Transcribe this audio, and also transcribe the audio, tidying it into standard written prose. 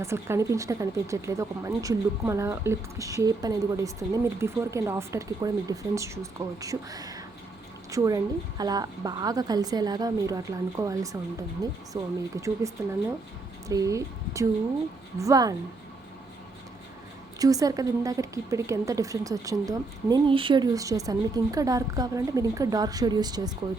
అసలు కనిపించట్లేదు. ఒక మంచి లుక్ మన లిప్స్కి షేప్ అనేది కూడా ఇస్తుంది. మీరు బిఫోర్కి అండ్ ఆఫ్టర్కి కూడా మీరు డిఫరెన్స్ చూసుకోవచ్చు. చూడండి, అలా బాగా కలిసేలాగా మీరు అట్లా అనుకోవాల్సి ఉంటుంది. సో మీకు చూపిస్తున్నాను. 3, 2, 1. చూసారు కదా ఇందాకటికి ఇప్పటికి ఎంత డిఫరెన్స్ వచ్చిందో. నేను ఈ షేడ్ యూస్ చేశాను. మీకు ఇంకా డార్క్ కావాలంటే మీరు ఇంకా dark shade use చేసుకోవచ్చు.